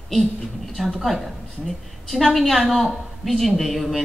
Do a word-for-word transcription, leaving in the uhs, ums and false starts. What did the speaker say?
いいっていうふうにちゃんと書いてあるんですね。ちなみにあの美人で有名。